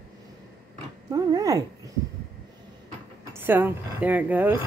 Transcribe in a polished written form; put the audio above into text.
All right. So there it goes.